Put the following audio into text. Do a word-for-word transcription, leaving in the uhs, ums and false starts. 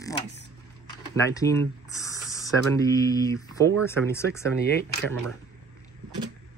Nice. nineteen seventy-four, seventy-six, seventy-eight, I can't remember.